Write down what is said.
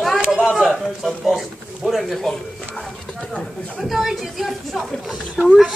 Prowadzę, bo burek nie pogryzł. No to ojciec, ja sprzątam.